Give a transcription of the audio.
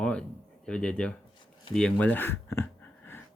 เดี๋ยวเดี๋ยวเดี๋ยว เรียงไว้แล้ว